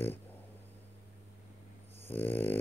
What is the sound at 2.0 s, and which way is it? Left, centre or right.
Dog, centre.